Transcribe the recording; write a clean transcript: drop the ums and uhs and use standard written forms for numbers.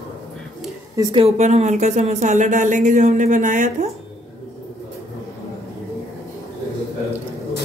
इसके ऊपर हम हल्का सा मसाला डालेंगे जो हमने बनाया था।